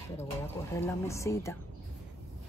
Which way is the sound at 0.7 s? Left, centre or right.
Centre.